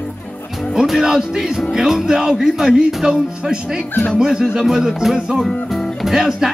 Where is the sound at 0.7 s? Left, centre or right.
Centre.